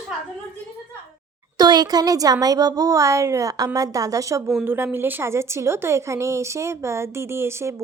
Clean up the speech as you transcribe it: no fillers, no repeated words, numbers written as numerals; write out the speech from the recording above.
তো এখানে জামাইবাবু আর আমার দাদা সব বন্ধুরা মিলে সাজাচ্ছিল। তো এখানে এসে দিদি এসে।